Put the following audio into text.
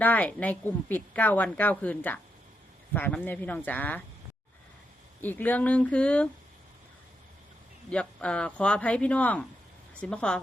ได้ในกลุ่มปิด 9 วัน 9 คืนจ้ะ ฝากนำแน่พี่น้องจ๋า อีกเรื่องหนึ่งคือ อยากขออภัยพี่น้อง สิมาขอ